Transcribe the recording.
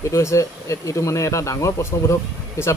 এইটো মানে এটা ডাঙৰ প্ৰশ্নবোধক হিচাপে।